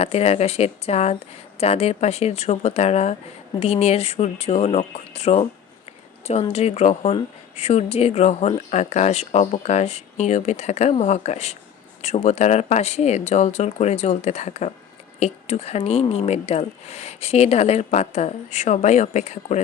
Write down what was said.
রাতের আকাশের চাঁদ, চাঁদের পাশের ধ্রুবতারা, দিনের সূর্য, নক্ষত্র, চন্দ্রের গ্রহণ, সূর্যের গ্রহণ, আকাশ, অবকাশ, নীরবে থাকা মহাকাশ, ধ্রুবতারার পাশে জ্বলজ্বল করে জ্বলতে থাকা একটুখানি নিমের ডাল, সে ডালের পাতা, সবাই অপেক্ষা করে।